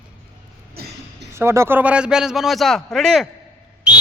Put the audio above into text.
सगळं डोक्यावर उभा राहायचं, बॅलन्स बनवायचा. रेडी?